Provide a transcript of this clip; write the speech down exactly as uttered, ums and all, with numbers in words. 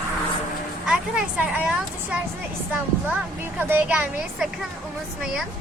Arkadaşlar, ayağınız düşerse İstanbul'a, Büyükada'ya gelmeyi sakın unutmayın.